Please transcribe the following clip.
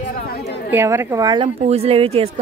ఎవరికి వాళ్ళం పూజలు అవి చేసుకుని.